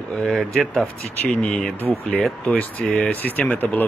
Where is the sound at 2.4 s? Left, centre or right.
Left.